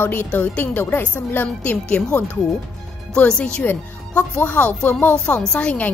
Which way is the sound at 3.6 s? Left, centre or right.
Left.